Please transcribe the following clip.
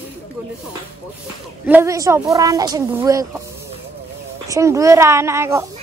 Nggone sapa? Lah wis sapa ora enek sing duwe kok. Sing duwe ra enek kok.